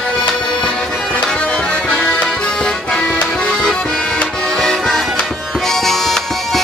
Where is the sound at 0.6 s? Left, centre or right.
Left.